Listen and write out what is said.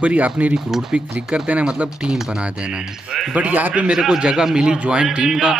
पर ही अपनी रिक्रूट पे क्लिक कर देना है, मतलब टीम बना देना है। बट यहाँ पे मेरे को जगह मिली ज्वाइन टीम का।